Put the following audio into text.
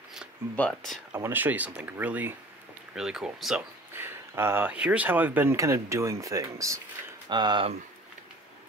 But I want to show you something really, really cool. So here's how I've been kind of doing things.